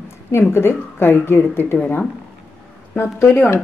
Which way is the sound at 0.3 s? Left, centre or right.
Left.